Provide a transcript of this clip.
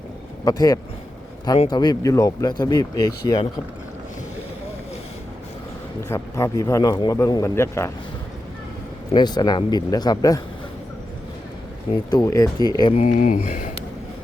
ประเทศ ทั้งทวีปยุโรปและทวีปเอเชียนะครับ นี่ครับพาพี่พาน้องมาเบิ่งบรรยากาศ ในสนามบินนะครับเด้อ มีตู้ ATM.